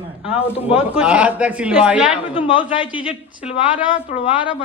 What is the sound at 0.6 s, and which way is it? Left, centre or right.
Speech, centre.